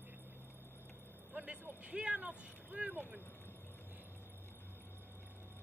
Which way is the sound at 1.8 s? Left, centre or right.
Right.